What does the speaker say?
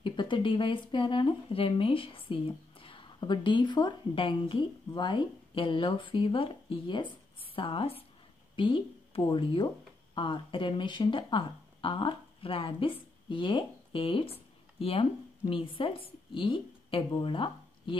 ഇപ്പോഴത്തെ DYSP ആരാണ്? Ramesh CM. അപ്പോൾ D for dengue, Y yellow fever, S SARS, P polio, R രമേശിന്റെ R, R rabies, A AIDS, M measles, E Ebola,